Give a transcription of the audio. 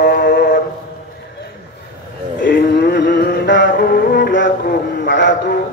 إنه لكم عدو.